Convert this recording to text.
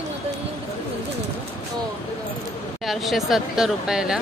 470 रुपयाला.